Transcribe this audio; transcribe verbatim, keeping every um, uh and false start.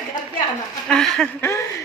घर पे आना.